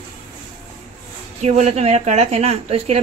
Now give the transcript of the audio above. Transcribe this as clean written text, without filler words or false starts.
क्यों बोले तो मेरा कड़क है ना, तो इसके लिए।